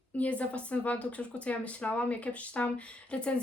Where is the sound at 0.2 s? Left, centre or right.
Left.